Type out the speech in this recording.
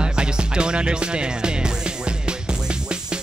I just don't understand.